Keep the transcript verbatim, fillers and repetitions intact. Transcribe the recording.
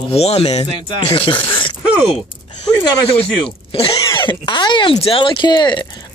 Woman. Same time. Who? Who you got messing with you? I am delicate.